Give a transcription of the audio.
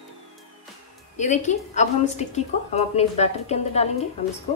ये देखिए, अब हम इस टिक्की को हम अपने इस बैटर के अंदर डालेंगे। हम इसको